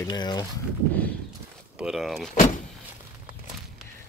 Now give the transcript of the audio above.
Now, but.